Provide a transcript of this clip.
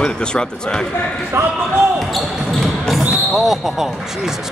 Way to disrupt it, Zach. Stop the ball! Oh, Jesus.